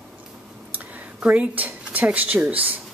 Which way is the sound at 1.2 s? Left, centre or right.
Right.